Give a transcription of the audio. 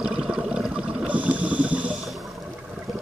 (no speech)